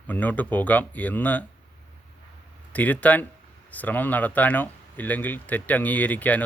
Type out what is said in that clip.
മുന്നോട്ട് പോകാം എന്ന് തിരുത്താൻ ശ്രമം നടത്താനോ ഇല്ലെങ്കിൽ തെറ്റംഗീകരിക്കാനോ.